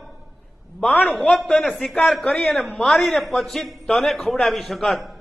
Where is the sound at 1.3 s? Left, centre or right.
Centre.